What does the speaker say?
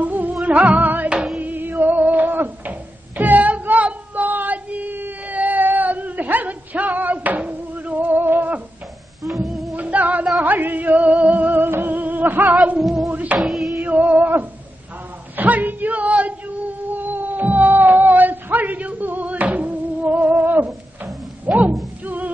문하리요. 대감마님 행차구로 무난하령 하옵시오. 살려주오 살려주오. 옥중.